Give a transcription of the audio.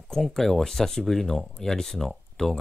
今回は久しぶりのヤリスの動画。